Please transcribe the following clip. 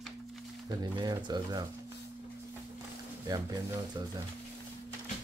这里面要折这样，两边都要折这样。